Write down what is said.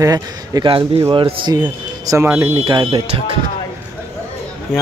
है 91वीं वर्षीय सामान्य निकाय बैठक।